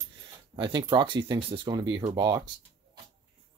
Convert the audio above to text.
I think Proxy thinks it's going to be her box.